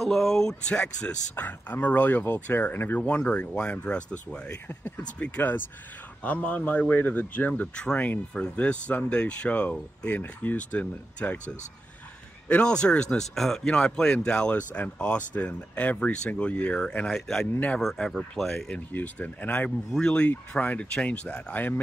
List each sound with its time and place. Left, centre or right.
0.0 s speech: centre
1.3 s speech: left
7.6 s speech: centre
12.4 s speech: centre
18.9 s speech: left
19.9 s speech: centre